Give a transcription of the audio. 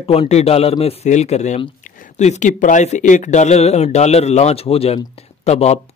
$20 में सेल कर रहे हैं, तो इसकी प्राइस $1 लॉन्च हो जाए तब आप।